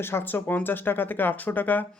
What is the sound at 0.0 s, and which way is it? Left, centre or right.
Speech, left.